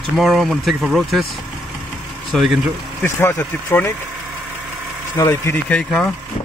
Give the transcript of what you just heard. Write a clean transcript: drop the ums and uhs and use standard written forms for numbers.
Tomorrow I'm going to take it for road test. So you can this car's a Tiptronic. It's not a PDK car.